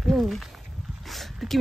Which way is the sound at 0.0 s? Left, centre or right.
Centre.